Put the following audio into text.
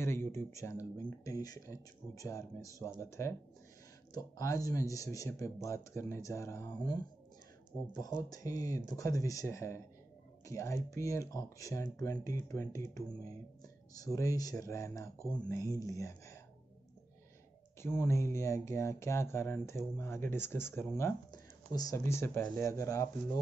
मेरे YouTube channel Venkatesh H Pujar में स्वागत है। तो आज मैं जिस विषय पे बात करने जा रहा हूँ वो बहुत ही दुखद विषय है कि IPL auction 2022 में सुरेश रैना को नहीं लिया गया। क्यों नहीं लिया गया, क्या कारण थे, वो मैं आगे डिस्कस करूंगा। उस सभी से पहले अगर आप लोग